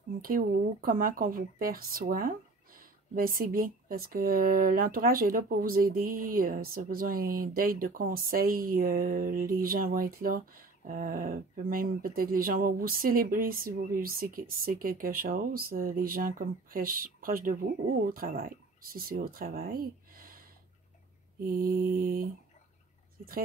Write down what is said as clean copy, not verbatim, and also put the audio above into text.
OK, ou comment qu'on vous perçoit, ben c'est bien parce que l'entourage est là pour vous aider. Si vous avez besoin d'aide, de conseils, les gens vont être là. Même peut-être les gens vont vous célébrer si vous réussissez quelque chose. Les gens comme proches de vous ou au travail, si c'est au travail. Et c'est très